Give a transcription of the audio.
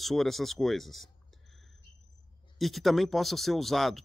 Essas coisas. E que também possa ser usado.